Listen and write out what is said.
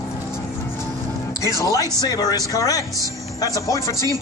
His lightsaber is correct. That's a point for Team